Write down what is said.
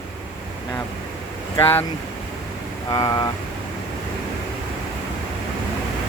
นะครับ การ